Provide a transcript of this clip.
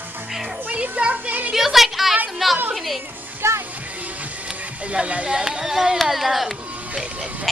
When you jump in, it feels like ice. I'm not kidding. Guys. La, la, la, la, la, la.